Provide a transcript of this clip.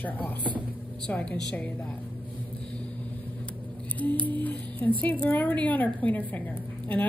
Off, so I can show you that. Okay, and see, we're already on our pointer finger, and I